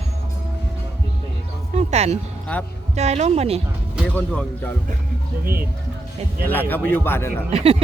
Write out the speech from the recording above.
น้องตัน ครับ จอยลงบ่นี่ มีคนถ่วงจอลง บ่มี หลักก็ไปอยู่บ้านนั่นแหละ